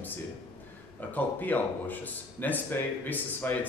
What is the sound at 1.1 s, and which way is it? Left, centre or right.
Speech, left.